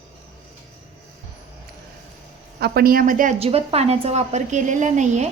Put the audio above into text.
आपण यामध्ये अजिबात पाण्याचा वापर केलेला नाही आहे.